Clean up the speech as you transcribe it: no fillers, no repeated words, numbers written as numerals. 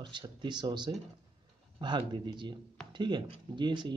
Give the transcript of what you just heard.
और 3600 से भाग दे दीजिए, ठीक है। ये